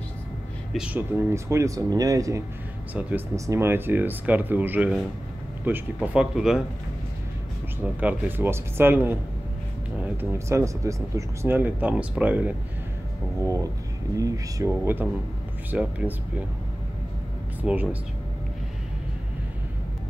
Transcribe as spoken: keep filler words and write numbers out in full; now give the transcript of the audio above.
Если что-то не сходится, меняете, соответственно, снимаете с карты уже точки по факту, да, потому что карта, если у вас официальная, а это неофициально, соответственно, точку сняли, там исправили. Вот, и все, в этом вся, в принципе, сложность.